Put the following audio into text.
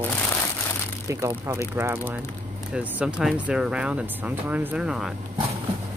I think I'll probably grab one because sometimes they're around and sometimes they're not.